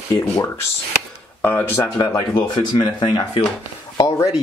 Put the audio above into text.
It works. Just after that, like a little 15-minute thing, I feel already